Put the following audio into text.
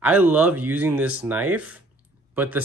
I love using this knife, but the